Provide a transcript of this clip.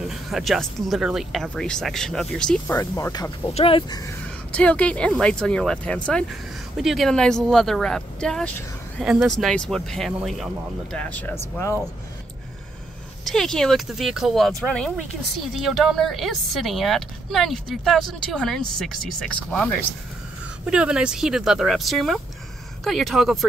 Adjust literally every section of your seat for a more comfortable drive. Tailgate and lights on your left-hand side. We do get a nice leather wrapped dash and this nice wood paneling along the dash as well. Taking a look at the vehicle while it's running, we can see the odometer is sitting at 93,266 kilometers. We do have a nice heated leather wrapped steering wheel. Got your toggle for